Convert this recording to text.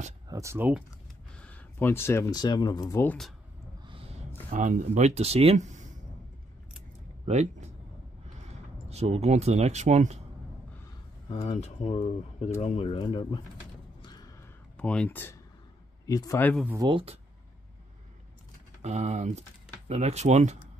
That's low, 0.77 of a volt, and about the same, right? So we're going to the next one, and we're the wrong way around, aren't we? 0.85 of a volt, and the next one.